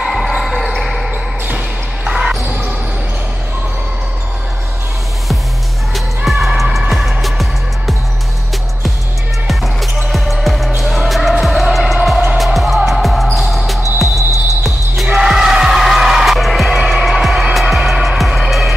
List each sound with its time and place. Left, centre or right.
0.0 s basketball bounce: centre
2.0 s basketball bounce: centre
5.9 s music: centre
9.5 s basketball bounce: centre
10.8 s music: centre
12.5 s basketball bounce: centre
14.0 s music: left
15.1 s music: centre